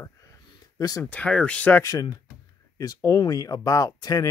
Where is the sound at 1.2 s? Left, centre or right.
Centre.